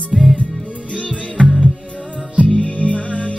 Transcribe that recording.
You remind me of Jesus.